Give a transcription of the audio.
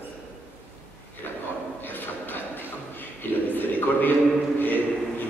El amor es fantástico y la misericordia es